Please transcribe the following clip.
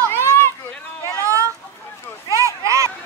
Yellow. Red, red.